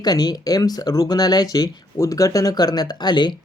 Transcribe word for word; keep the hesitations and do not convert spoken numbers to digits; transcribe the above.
ठिकाणी एम्स रुग्णालयाचे उद्घाटन करण्यात आले.